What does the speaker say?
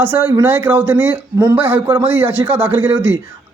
असं विनायक राऊत यांनी मुंबई हायकोर्टामध्ये याचिका दाखल केली होती.